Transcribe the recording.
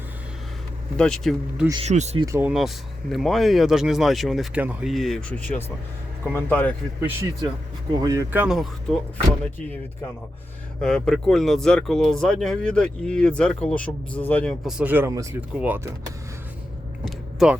Датчиків дощу, світла у нас немає. Я навіть не знаю, чи вони в Кенго є, якщо чесно. В коментарях відпишіться, в кого є Кенго, хто фанатіє від Кенго. Прикольно дзеркало заднього віда і дзеркало, щоб за задніми пасажирами слідкувати. Так.